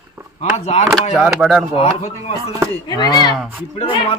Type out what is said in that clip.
జారు పడా అనుకో. జారిపోతే ఇంకా వస్తుంది అది. ఇప్పుడే రెండు.